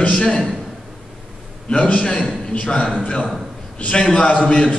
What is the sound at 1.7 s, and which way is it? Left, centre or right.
A man's voice, left.